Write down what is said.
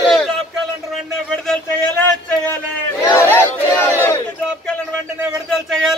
Job calendar వెంటనే విడుదల చేయాలి, చేయాలి. జాబ్ క్యాలెండర్ వెంటనే విడుదల చేయాలి.